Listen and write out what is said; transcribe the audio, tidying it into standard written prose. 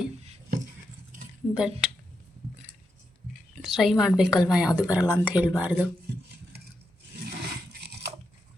But try ಮಾಡಬೇಕಲ್ವ, ಯಾವುದು ಬರಲ್ಲ ಅಂತ ಹೇಳಬಾರ್ದು.